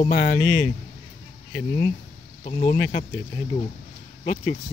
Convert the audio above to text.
มานี่ เห็นตรงนู้นไหมครับ เดี๋ยวจะให้ดู รถเขี